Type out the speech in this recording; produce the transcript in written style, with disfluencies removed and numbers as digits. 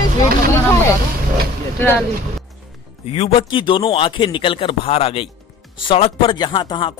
युवक की दोनों आंखें निकलकर बाहर आ गई। सड़क पर जहां तहां।